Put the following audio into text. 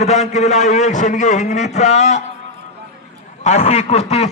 मैदान केलेला विवेक शेंडगे हिंगणीचा अशी कुस्ती.